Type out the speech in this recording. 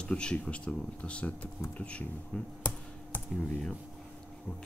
C questa volta, 7.5, invio. Ok.